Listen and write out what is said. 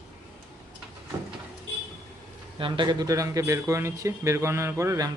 র্যামটাকে দুটো র্যামকে বের করে নিচ্ছি। বের করানোর পরে র্যাম।